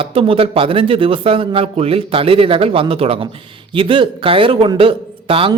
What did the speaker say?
10 മുതൽ 15 ദിവസങ്ങൾക്കുള്ളിൽ തളിരിലകൾ വന്നു തുടങ്ങും. ഇത് കയറുകൊണ്ട് താങ്ങും.